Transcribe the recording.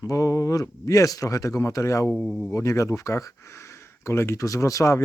Bo jest trochę tego materiału o Niewiadówkach. Kolegi tu z Wrocławia.